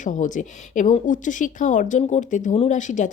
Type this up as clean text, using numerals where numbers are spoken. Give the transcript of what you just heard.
সহজে এবং উচ্চশিক্ষা অর্জন করতে ধনুরাশি।